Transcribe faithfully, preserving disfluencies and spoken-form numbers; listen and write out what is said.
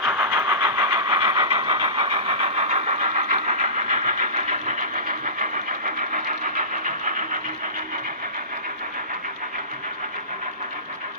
(no speech)